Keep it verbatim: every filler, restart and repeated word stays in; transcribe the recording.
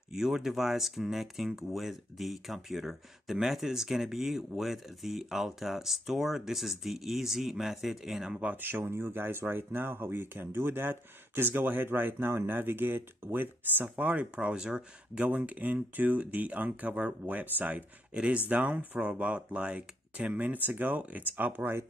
Your device connecting with the computer. The method is gonna be with the AltaStore. This is the easy method, and I'm about to show you guys right now how you can do that. Just go ahead right now and navigate with Safari browser, going into the Uncover website. It is down for about like ten minutes ago. It's up right